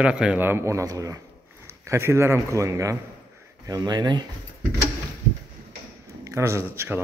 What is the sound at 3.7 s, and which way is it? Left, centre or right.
Speech, right.